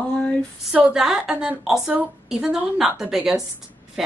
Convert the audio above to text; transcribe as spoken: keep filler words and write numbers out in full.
life. So that, and then also, even though I'm not the biggest fan